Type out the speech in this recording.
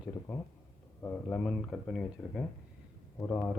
வச்சுருக்கோம். Lemon cut பண்ணி வச்சுருக்கேன். ஒரு 6.